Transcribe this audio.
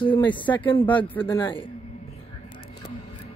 This is my second bug for the night.